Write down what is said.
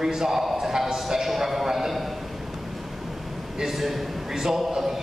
Resolve to have a special referendum is the result of